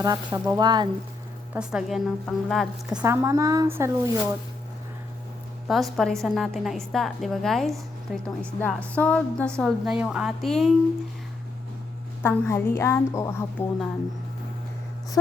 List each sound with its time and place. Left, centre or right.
0.0 s a woman's voice: centre
1.5 s a woman's voice: centre
5.6 s a woman's voice: centre
12.2 s a woman's voice: centre